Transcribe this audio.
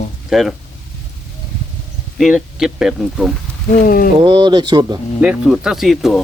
ใช่หรอ นี่นะ 78 ตรง โอ้ เลขสูตรเหรอ เลขสูตรทั้งสี่ตัว